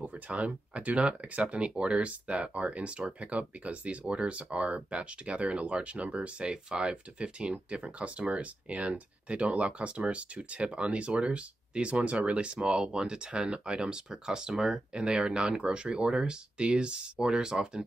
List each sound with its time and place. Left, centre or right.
0.0 s speech: right